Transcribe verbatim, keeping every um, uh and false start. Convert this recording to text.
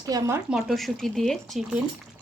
আজকে আমার মটরশুঁটি দিয়ে চিকেন।